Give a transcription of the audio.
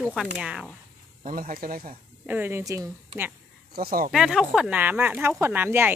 ดูความยาว ไม้บรรทัดก็ได้ค่ะ เออจริง ๆ เนี่ย ก็ศอก น่าเท่าขวดน้ำอะเท่าขวดน้ำใหญ่